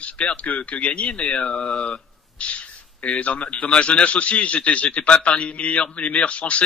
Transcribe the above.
Perdre que gagner, mais et dans ma jeunesse aussi, j'étais pas parmi les meilleurs Français.